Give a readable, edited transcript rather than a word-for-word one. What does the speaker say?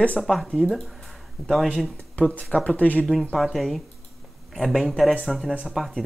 Essa partida. Então a gente ficar protegido do empate aí é bem interessante nessa partida.